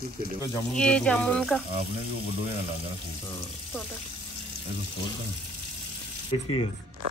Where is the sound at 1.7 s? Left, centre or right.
Right.